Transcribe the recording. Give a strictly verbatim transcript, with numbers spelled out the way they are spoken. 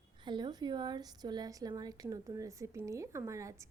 Hello viewers, চলে আসলাম আরেকটি নতুন রেসিপি নিয়ে। আমার আজ।